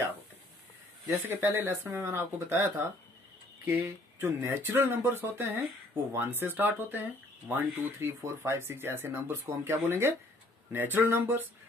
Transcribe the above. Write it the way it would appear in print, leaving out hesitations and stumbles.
क्या होते हैं। जैसे कि पहले लेसन में मैंने आपको बताया था कि जो नेचुरल नंबर्स होते हैं वो 1 से स्टार्ट होते हैं। 1 2 3 4 5 6 ऐसे नंबर्स को हम क्या बोलेंगे? Natural numbers.